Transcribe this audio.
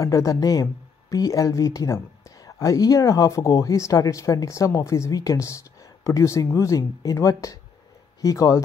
Under the name PLV Tinam. A year and a half ago, he started spending some of his weekends producing music in what he calls